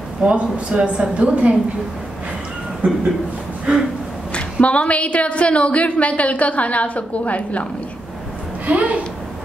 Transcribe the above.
बहुत खूबसूरत Saddu, thank you. मामा मेरी तरफ से नो गिफ्ट, मैं कल का खाना आप सबको बाहर खिलाऊंगी।